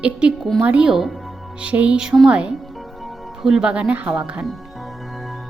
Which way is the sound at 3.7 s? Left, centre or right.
Right.